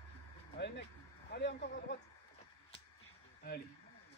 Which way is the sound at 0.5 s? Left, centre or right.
Left.